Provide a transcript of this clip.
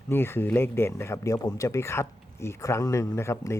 นี่คือเลขเด่นนะครับ เดี๋ยวผมจะไปคัดอีกครั้งหนึ่งนะครับใน